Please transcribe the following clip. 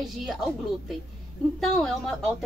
Alergia ao glúten. Então, é uma